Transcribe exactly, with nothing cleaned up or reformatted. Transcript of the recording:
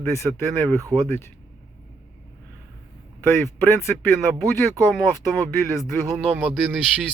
десяти не виходить. Та й, в принципі, на будь-якому автомобілі з двигуном один і шість.